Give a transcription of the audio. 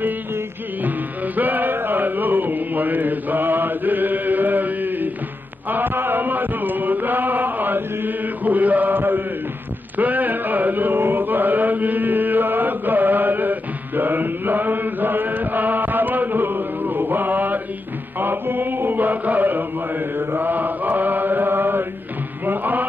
Jiki sai alo mai saje yayi, Amadu da Ali kuyayi, sai alo ƙarami ya gare, dannan sai Amadu Rufa'i, Abubakar mai raɓa yayi.